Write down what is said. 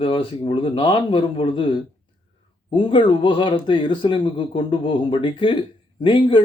வாசிக்கும் பொழுது, நான் வரும்பொழுது உங்கள் உபகாரத்தை எருசலேமுக்கு கொண்டு போகும்படிக்கு நீங்கள்